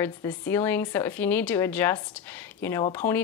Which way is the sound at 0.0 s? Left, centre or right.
Centre.